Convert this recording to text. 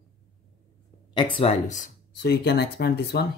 x values. So you can expand this one.